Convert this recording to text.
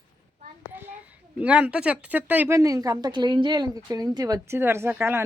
ఇంకా అంత చెత్త చెత్త అయిపోయింది. ఇంకంత క్లీన్ చేయాలి. ఇంక ఇక్కడి నుంచి వచ్చేది వర్షాకాలం.